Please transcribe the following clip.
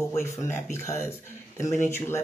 Away from that, because the minute you let